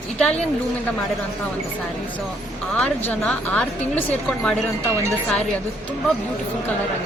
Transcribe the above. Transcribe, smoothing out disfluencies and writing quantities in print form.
Italian ಲೂಮಿಂದ ಮಾಡಿರೋಂಥ ಒಂದು sari. So ಆರು ಜನ 6 ತಿಂಗಳು ಸೇರ್ಕೊಂಡು ಮಾಡಿರೋಂಥ ಒಂದು ಸ್ಯಾರಿ ಅದು. ತುಂಬ ಬ್ಯೂಟಿಫುಲ್ ಕಲರ್ ಆಗಿದೆ.